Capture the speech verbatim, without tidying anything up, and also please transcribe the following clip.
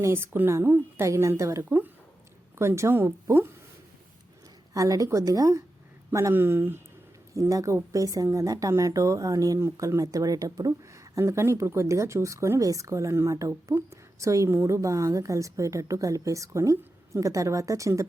వేసుకున్నాను తగినంత వరకు. కొంచెం ఉప్పు, ఆల్రెడీ కొద్దిగా మనం ఇందాక ఉప్పు వేసాం కదా టమాటో ఆనియన్ ముక్కలు మెత్తబడేటప్పుడు, అందుకని ఇప్పుడు కొద్దిగా చూసుకొని వేసుకోవాలన్నమాట ఉప్పు. సో ఈ మూడు బాగా కలిసిపోయేటట్టు కలిపేసుకొని ఇంకా తర్వాత చింత.